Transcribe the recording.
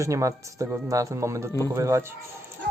Nie ma co tego na ten moment odpakowywać.